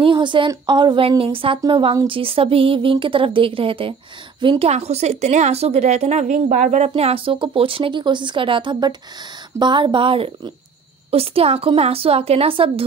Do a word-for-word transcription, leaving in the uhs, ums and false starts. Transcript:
नी हुसैन और वेंडिंग साथ में वांग जी सभी विंग की तरफ देख रहे थे। विंग के आंखों से इतने आंसू गिर रहे थे ना, विंग बार बार अपने आंसुओं को पोंछने की कोशिश कर रहा था, बट बार बार उसके आंखों में आंसू आके ना सब।